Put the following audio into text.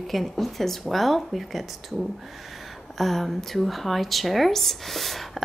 You can eat as well. We've got two high chairs.